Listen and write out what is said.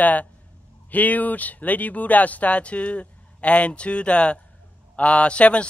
The huge Lady Buddha statue and to the seven.